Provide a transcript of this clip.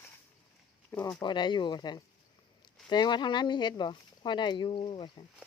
โอ้พอได้อยู่ว่าซั่น แสดงว่าทางนั้นมีเห็ดบ่พอได้อยู่ว่าซั่น